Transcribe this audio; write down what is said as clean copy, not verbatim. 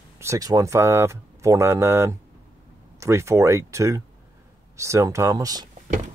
615-499-3482. Sim Thomas.